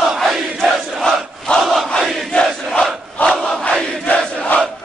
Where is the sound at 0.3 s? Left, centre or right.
Centre.